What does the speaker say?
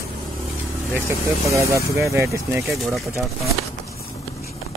देख सकते हो पकड़ा जा चुका है, रेड स्नेक है, घोड़ा 50।